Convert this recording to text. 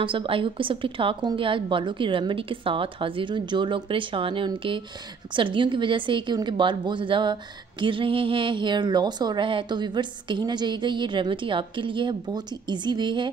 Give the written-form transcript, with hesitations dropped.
आप सब I hope कि सब ठीक ठाक होंगे। आज बालों की रेमेडी के साथ हाजिर हूँ। जो लोग परेशान हैं उनके सर्दियों की वजह से कि उनके बाल बहुत ज़्यादा गिर रहे हैं, हेयर लॉस हो रहा है, तो व्यूअर्स कहीं ना जाइएगा, ये रेमेडी आपके लिए है। बहुत ही ईजी वे है।